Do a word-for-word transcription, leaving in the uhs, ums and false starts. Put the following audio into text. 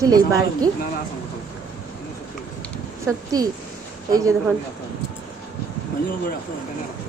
লইবা আর কি। সত্যি এই যে দেখুন।